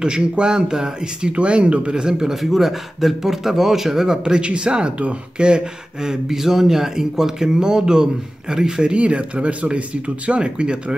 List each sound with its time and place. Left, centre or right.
0.0 s speech: right
1.3 s speech: right
2.3 s a man's voice: centre
4.2 s speech: right
8.8 s speech: right
10.4 s speech: right